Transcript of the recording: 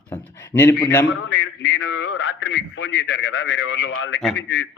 నేను ఇప్పుడు నెంబరు నేను రాత్రి మీకు ఫోన్ చేశారు కదా వేరే వాళ్ళు, వాళ్ళ దగ్గర నుంచి.